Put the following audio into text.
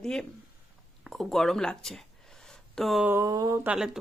দিয়ে খুব গরম লাগছে। তো তাহলে।